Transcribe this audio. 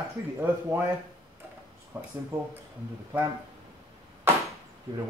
Battery, the earth wire, it's quite simple, under the clamp, give it a